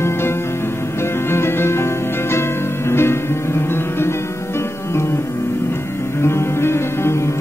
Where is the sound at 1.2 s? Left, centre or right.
Left.